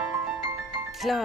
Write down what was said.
Klara.